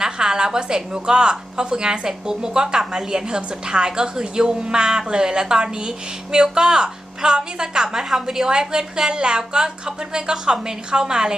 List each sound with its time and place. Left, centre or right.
0.0 s a woman's voice: right
8.1 s a woman's voice: centre
8.4 s a woman's voice: right